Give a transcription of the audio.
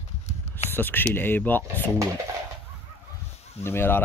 خصك شي لعيبة سول النميره.